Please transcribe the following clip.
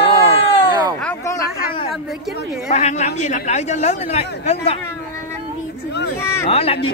Không, con lặp lại. Làm việc chính nghĩa. Bà Hằng làm gì lặp lại cho lớn lên coi. Lớn con. Làm vì chính nghĩa. Đó, làm gì?